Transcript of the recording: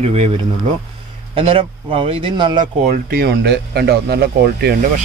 രൂപയേ വരുന്നുള്ളൂ. അന്നേരം ഇതിന് നല്ല ക്വാളിറ്റിയും ഉണ്ട്, കണ്ടോ, നല്ല ക്വാളിറ്റി ഉണ്ട്. പക്ഷേ.